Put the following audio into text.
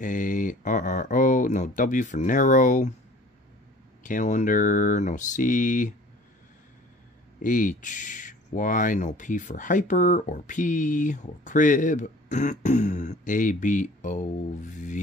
A, R, R, O, no W for narrow. Calendar, no C. H, Y, no P for hyper or P or crib. A, B, O, V.